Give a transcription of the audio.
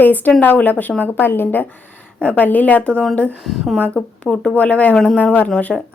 Taste ഉണ്ടാവില്ല. പക്ഷെ ഉമ്മാക്ക് പല്ലില്ലാത്തതുകൊണ്ട് ഉമ്മാക്ക് പുട്ട് പോലെ വേവണം എന്നാണ് പറഞ്ഞത്. പക്ഷെ.